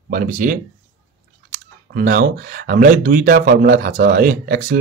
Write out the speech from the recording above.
भनेपछि नाउ हामीलाई दुईटा फर्मुला थाहा छ है।